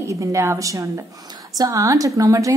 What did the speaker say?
ഇതിന്റെ ആവശ്യമുണ്ട്. സോ ആ ട്രിഗ്നോമെട്രി.